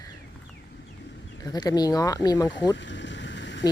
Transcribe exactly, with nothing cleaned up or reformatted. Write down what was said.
แล้วก็จะมีเงาะมีมังคุด